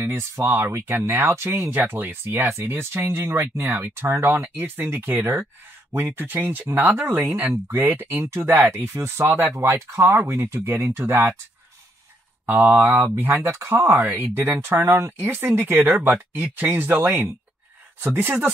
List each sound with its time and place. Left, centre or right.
0.0 s speech: right
12.4 s speech: right
13.3 s speech: right